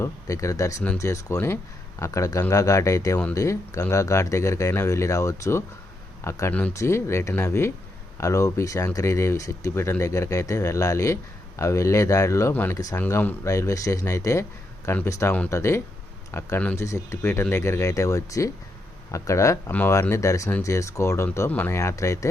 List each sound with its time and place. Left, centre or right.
0.0 s speech: left
13.1 s speech: left